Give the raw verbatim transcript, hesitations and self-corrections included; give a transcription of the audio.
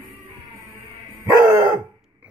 (no speech)